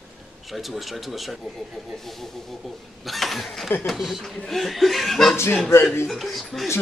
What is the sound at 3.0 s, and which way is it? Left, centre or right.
Speech, centre.